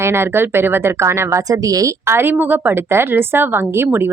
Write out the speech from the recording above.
பயனர்கள் பெறுவதற்கான வசதியை அறிமுகப்படுத்த ரிசர்வ் வங்கி முடிவு.